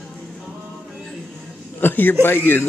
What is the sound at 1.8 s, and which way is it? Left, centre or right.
Speech, left.